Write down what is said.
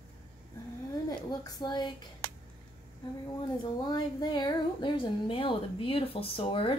And it looks like everyone is alive there. Oh, there's a male with a beautiful sword.